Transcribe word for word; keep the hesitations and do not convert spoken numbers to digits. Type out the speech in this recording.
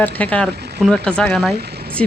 ঠেকার কোনো একটা জায়গা নাই।